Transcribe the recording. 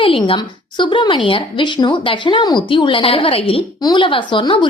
லிங்கம், சுப்பிரமணியர், விஷ்ணு, தட்சிணாமூர்த்தி உள்ளனர். கருவறையில் மூலவர் சொர்ணபுரி.